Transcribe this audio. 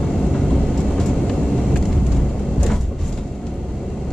(no speech)